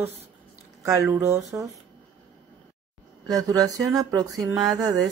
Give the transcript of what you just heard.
Calurosos. La duración aproximada de